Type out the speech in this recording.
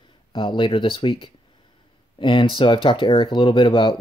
later this week. And so I've talked to Eric a little bit about